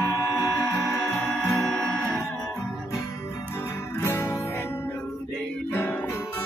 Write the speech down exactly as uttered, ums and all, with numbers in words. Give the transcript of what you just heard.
En no deilo.